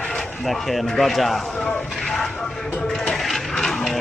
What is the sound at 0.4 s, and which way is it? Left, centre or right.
Speech, centre.